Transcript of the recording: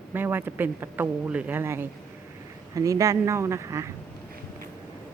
ไม่ว่าจะเป็นประตูหรืออะไร อันนี้ด้านนอกนะคะ